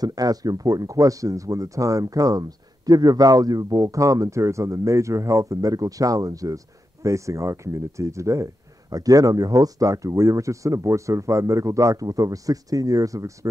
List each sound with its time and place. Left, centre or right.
0.0 s speech: right